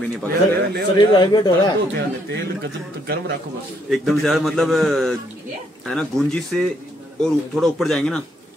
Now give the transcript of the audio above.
भी नहीं पता। शरीर वाइब्रेट हो रहा है। तेल गजब गर्म रखो बस एकदम से यार, मतलब है ना, गुंजी से और थोड़ा ऊपर जाएंगे ना।